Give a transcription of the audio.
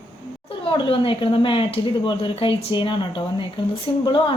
ഒരു മോഡൽ വന്നേക്കുന്നത് മാറ്റിൽ ഇതുപോലത്തെ ഒരു കൈ ചെയിനാണ് കേട്ടോ വന്നേക്കുന്നത്. സിമ്പിളും.